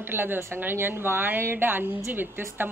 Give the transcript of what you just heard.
ദിവസങ്ങൾ ഞാൻ വാഴയുടെ 5 വ്യത്യസ്ത